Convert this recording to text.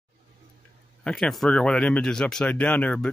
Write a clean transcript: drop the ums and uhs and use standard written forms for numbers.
I can't figure out why that image is upside down there, but